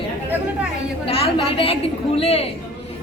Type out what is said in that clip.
আলমারিটা একদিন খুলে।